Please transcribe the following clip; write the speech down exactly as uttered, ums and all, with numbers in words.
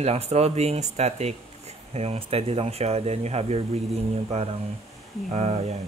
Lang, strobing, static, yung steady lang siya. Then you have your breathing, yung parang, ah, yan.